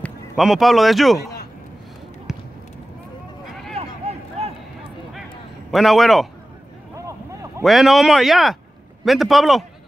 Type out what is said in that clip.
Vamos, Pablo, that's you. Buena, güero. Buena, Omar, ya. Vente, Pablo.